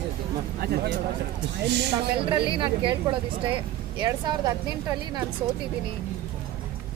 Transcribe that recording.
ತಮ್ಮೆಲ್ಲರಲ್ಲಿ ನಾನು ಕೇಳ್ಕೊಳ್ಳೋದಿಷ್ಟೇ, 2018ರಲ್ಲಿ ನಾನು ಸೋತಿದ್ದೀನಿ.